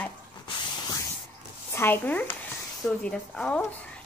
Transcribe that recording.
Zeigen. So sieht das aus.